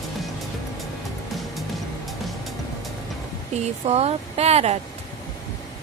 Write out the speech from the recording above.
P for parrot.